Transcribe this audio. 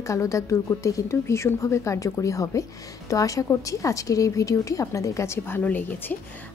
কালো দাগ দূর করতে কিন্তু ভীষণভাবে কার্যকরী হবে। তো আশা করছি আজকের এই ভিডিওটি আপনাদের কাছে ভালো লেগেছে।